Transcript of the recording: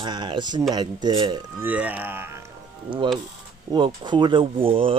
是男的，我哭了我。